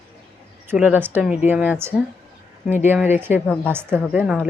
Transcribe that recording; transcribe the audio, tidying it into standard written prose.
চুলার আঁচটা মিডিয়ামে আছে, মিডিয়ামে রেখে ভাজতে হবে, নাহলে।